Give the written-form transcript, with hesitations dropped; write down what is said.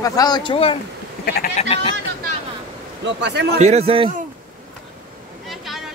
Pasado, Chugar. Lo pasemos. Tírese.